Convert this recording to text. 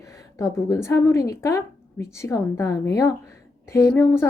The book은 사물이니까 which가 온 다음에요. 대명사.